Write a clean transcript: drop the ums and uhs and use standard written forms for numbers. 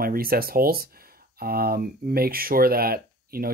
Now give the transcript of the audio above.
My recessed holes. Make sure that, you know,